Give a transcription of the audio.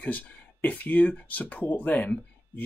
Because if you support them,